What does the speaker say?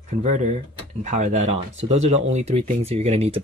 converter and power that on. So those are the only three things that you're going to need to